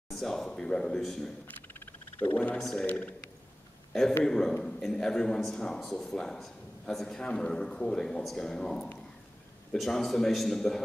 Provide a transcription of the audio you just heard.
Itself would be revolutionary. But when I say every room in everyone's house or flat has a camera recording what's going on, the transformation of the